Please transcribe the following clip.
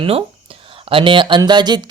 અને અંદાજિત.